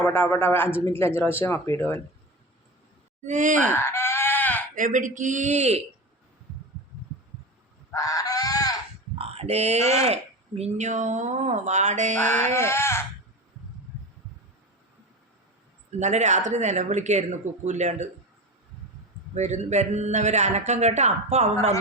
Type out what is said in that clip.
അവിടെ അവിടെ 5 മിനിറ്റിൽ 5 പ്രാവശ്യം അപ്പിയിടും അവൻ. എവിടേക്ക് ആടേ മിന്നോ വാടേ. ഇന്നലെ രാത്രി നിലവിളിക്കായിരുന്നു കുക്കൂല്ലാണ്ട്. വരുന്നവർ അനക്കം കേട്ട അപ്പം അവൻ വന്നു.